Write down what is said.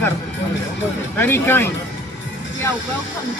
Very kind. Yeah, welcome.